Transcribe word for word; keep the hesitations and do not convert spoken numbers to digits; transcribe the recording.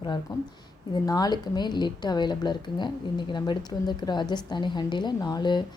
இருக்கும். இது நாலுக்குமே லிட் அவைலபிளாக இருக்குங்க. இன்றைக்கி நம்ம எடுத்துகிட்டு வந்திருக்கிற ராஜஸ்தானி ஹண்டியில் நாலு.